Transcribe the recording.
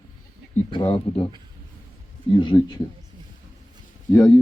I prawda, i życie. Ja.